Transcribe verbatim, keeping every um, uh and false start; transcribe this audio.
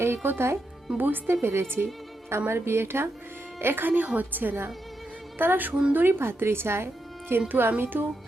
এই কথায় বুঝতে পেরেছি আমার বিয়েটা এখানে হচ্ছে না। তারা সুন্দরী পাত্রী চায়, কিন্তু আমি তো।